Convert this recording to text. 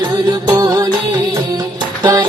ഒരുപോലെ.